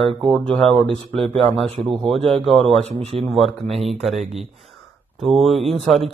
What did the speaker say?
Code जो है वो डिस्प्ले पे आना शुरू हो जाएगा और washing machine work नहीं करेगी। तो इन सारी।